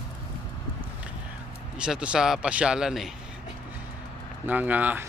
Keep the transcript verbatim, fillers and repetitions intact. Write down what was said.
Isa to sa pasyalan eh ng uh,